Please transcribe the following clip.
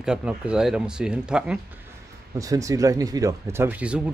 Gehabt und hab gesagt, ey, da muss sie hinpacken, sonst findest du sie gleich nicht wieder. Jetzt habe ich die so gut.